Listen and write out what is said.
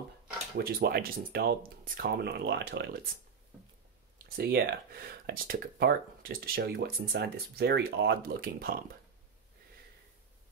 Which is what I just installed. It's common on a lot of toilets. So yeah, I just took it apart just to show you what's inside this very odd looking pump.